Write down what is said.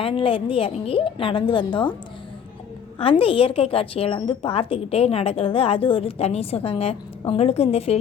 வேனில் இருந்து இறங்கி நடந்து வந்தோம். அந்த இயற்கை காட்சிகளை வந்து பார்த்துக்கிட்டே நடக்கிறது அது ஒரு தனி சுகங்க. உங்களுக்கு இந்த ஃபீல்.